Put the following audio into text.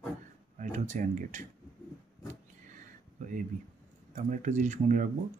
আর এটা হচ্ছে and get. তো এবি। তো আমরা একটা জিনিস মনে রাখবো।